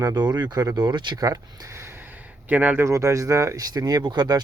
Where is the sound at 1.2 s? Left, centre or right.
Right.